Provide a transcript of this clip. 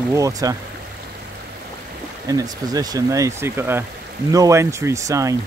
Water in its position there. You see, got a no entry sign.